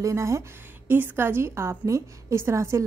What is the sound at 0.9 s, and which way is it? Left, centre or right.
A woman's voice, right.